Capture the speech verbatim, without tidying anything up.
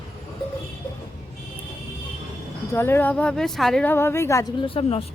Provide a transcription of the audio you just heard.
জলের অভাবে, সারের অভাবেই গাছগুলো সব নষ্ট।